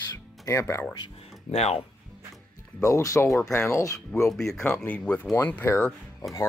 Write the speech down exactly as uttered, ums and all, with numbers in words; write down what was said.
amp hours. Now, those solar panels will be accompanied with one pair of hard